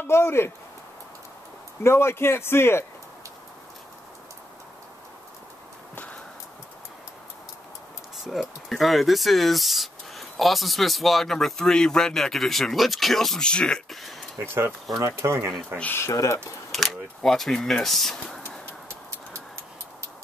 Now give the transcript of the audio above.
Loaded! No, I can't see it. What's up? Alright, this is Awesomesmiths vlog number 3, Redneck Edition. Let's kill some shit! Except we're not killing anything. Shut up. Really? Watch me miss.